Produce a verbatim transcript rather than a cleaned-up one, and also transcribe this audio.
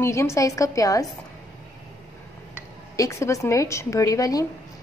Medium size का प्याज, एक सब्ज़ मिर्च बड़ी वाली।